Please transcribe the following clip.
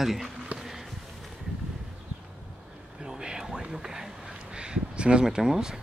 Nadie. Pero ve, güey, lo que hay. ¿Si nos metemos?